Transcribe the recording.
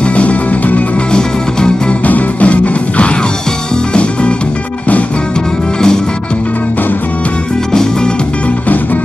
(no speech)